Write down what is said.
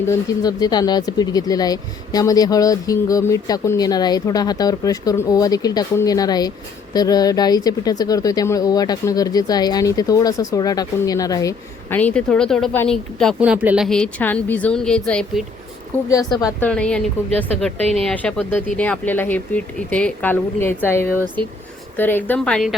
2-3 चमचे तांदळाचं पीठ घेतलेलं आहे. यामध्ये हळद, हिंग, मीठ टाकून घेणार आहे. थोडा हातावर क्रश करून ओवा देखील टाकून घेणार आहे. तर डाळीच्या पिठाचं करतोय त्यामुळे ओवा टाकणं गरजेचं आहे. आणि इथे थोडासा सोडा टाकून घेणार आहे. आणि इथे थोडं थोडं पाणी टाकून आपल्याला हे छान भिजवून घ्यायचं आहे पीठ. खूप जास्त पातळ नाही आणि खूप जास्त घट्टही नाही, अशा पद्धतीने आपल्याला हे पीठ इथे कालवून घ्यायचं आहे व्यवस्थित. तर एकदम पाणी.